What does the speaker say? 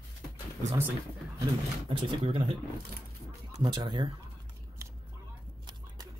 Because honestly, I didn't actually think we were going to hit much out of here.